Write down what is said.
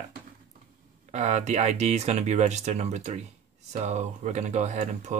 The ID is going to be register number 3. So we're going to go ahead and put